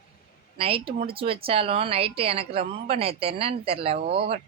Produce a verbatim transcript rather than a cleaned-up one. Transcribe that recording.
Night முடிச்சு வச்சாலும் night எனக்கு ரொம்ப நேற்று என்னன்னு தெரில, ஓவர்.